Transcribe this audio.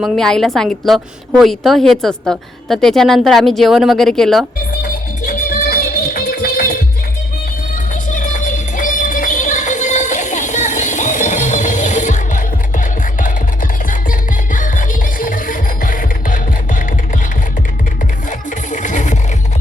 मग मी आईला सांगितलं, हो, इथं हेच असतं. तर त्याच्यानंतर आम्ही जेवण वगैरे केलं.